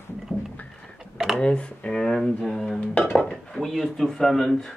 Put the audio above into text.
This, and we used to ferment.